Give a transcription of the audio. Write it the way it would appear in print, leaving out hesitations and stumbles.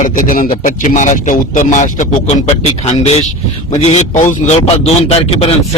त्याच्यानंतर पश्चिम महाराष्ट्र, उत्तर महाराष्ट्र, कोकणपट्टी, खानदेश, म्हणजे हे पाऊस जवळपास 2 तारखेपर्यंत.